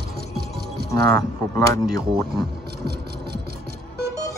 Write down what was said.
Na, wo bleiben die Roten?